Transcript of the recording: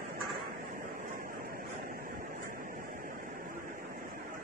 (no speech)